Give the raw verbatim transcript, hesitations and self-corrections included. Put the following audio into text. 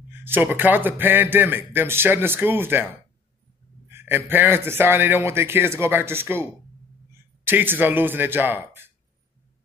So because the pandemic, them shutting the schools down, and parents deciding they don't want their kids to go back to school, teachers are losing their jobs.